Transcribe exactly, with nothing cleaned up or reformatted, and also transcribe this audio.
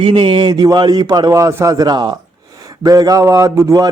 ने दिवाळी पाडवा साजरा. बेळगावात बुधवारी.